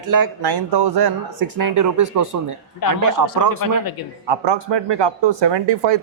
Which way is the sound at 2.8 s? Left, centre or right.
Left.